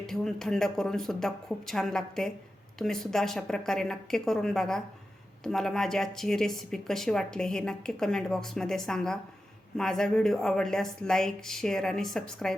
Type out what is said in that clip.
ठेवून थंड करूनसुद्धा खूप छान लागते. तुम्हीसुद्धा अशा प्रकारे नक्की करून बघा. तुम्हाला माझी आजची ही रेसिपी कशी वाटली हे नक्की कमेंट बॉक्समध्ये सांगा. माझा व्हिडिओ आवडल्यास लाईक, शेअर आणि सबस्क्राईब.